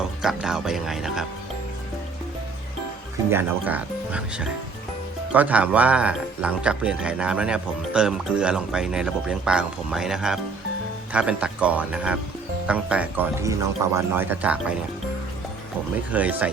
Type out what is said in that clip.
กลับดาวไปยังไงนะครับ ขึ้นยานอวกาศไม่ใช่ ก็ถามว่าหลังจากเปลี่ยนถ่ายน้ำแล้วเนี่ยผมเติมเกลือลงไปในระบบเลี้ยงปลาของผมไหมนะครับ ถ้าเป็นตักก่อนนะครับ ตั้งแต่ก่อนที่น้องปลาวานน้อยจะจากไปเนี่ย ผมไม่เคยใส่